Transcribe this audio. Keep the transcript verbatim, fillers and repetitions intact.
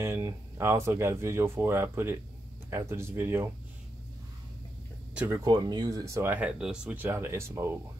And I also got a video for it. I put it after this video to record music, so I had to switch out of S mode.